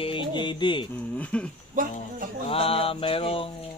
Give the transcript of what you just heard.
JD. Ba? Merong